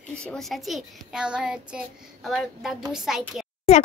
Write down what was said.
কিসে বসে আছি? আমার হচ্ছে আমার দাদুর সাইকেল।